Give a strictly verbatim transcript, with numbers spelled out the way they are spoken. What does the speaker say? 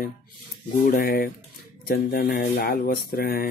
गुड़ है, चंदन है, लाल वस्त्र है।